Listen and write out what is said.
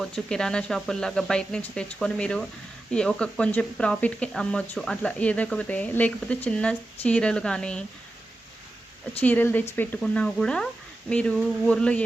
కిరాణా షాపుల్లాగా బయట నుంచి తెచ్చుకొని మీరు ఒక కొంచెం ప్రాఫిట్కి అమ్మొచ్చు. అట్లా ఏదో ఒకటి, లేకపోతే చిన్న చీరలు కానీ, చీరలు తెచ్చి పెట్టుకున్నా కూడా మీరు ఊర్లో.